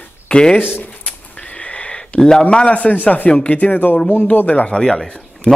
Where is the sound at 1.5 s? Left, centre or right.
Left.